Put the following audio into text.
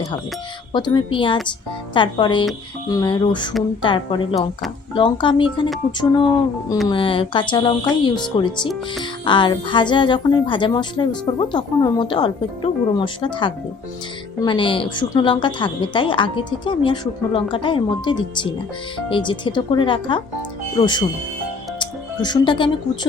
হবে। প্রথমে পেঁয়াজ, তারপরে রসুন, তারপরে লঙ্কা। লঙ্কা আমি এখানে কুচনো কাঁচা লঙ্কাই ইউজ করেছি। আর ভাজা, যখন আমি ভাজা মশলা ইউজ করব তখন ওর মধ্যে অল্প একটু গুঁড়ো মশলা থাকবে, মানে শুকনো লঙ্কা থাকবে, তাই আগে থেকে আমি আর শুকনো লঙ্কাটা এর মধ্যে দিচ্ছি না। এই যে থেতো করে রাখা রসুনটাকে আমি কুচো।